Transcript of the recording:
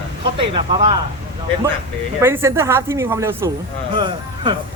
เขาเตะแบบบ้า เล่นหนักเลย เป็นเซนเตอร์ฮาล์ฟที่มีความเร็วสูง เออ ๆเออ